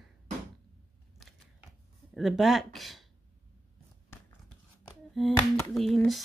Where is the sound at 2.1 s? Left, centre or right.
Centre.